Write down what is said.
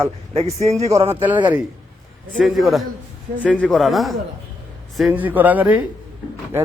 এটা কি সিএনজি করা না তেলের গাড়ি? সিএনজি করা, সিএনজি করা না? সিএনজি করা গাড়ি।